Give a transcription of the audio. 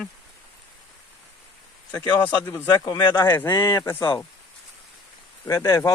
Isso aqui é o roçado de Zé Colmeia da Resenha, pessoal. O Edevaldo.